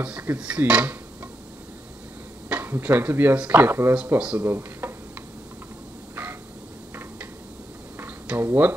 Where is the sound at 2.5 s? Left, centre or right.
Right.